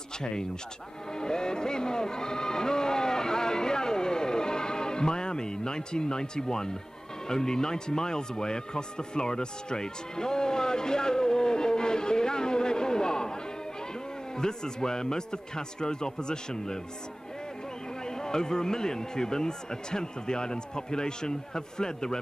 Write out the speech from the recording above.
Changed. Miami, 1991, only 90 miles away across the Florida Strait. This is where most of Castro's opposition lives. Over a million Cubans, a tenth of the island's population, have fled the